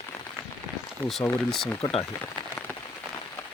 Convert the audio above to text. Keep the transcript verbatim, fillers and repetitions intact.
ऊसावरील संकट आहे.